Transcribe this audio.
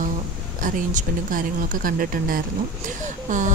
അറേഞ്ച്മെൻറ്റും കാര്യങ്ങളൊക്കെ കണ്ടിട്ടുണ്ടായിരുന്നു.